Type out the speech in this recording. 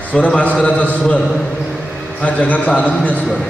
स्वरभास्कराचा स्वर हा जगातला अनन्य स्वर आहे.